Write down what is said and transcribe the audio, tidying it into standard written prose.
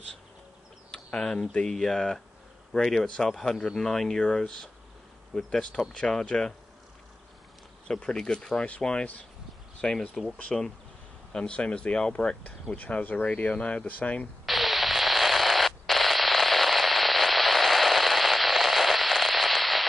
And the radio itself 109 euros with desktop charger, so pretty good price wise. Same as the Wouxun and same as the Albrecht, which has a radio now, the same.